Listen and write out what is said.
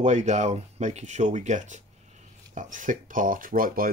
Way down, making sure we get that thick part right by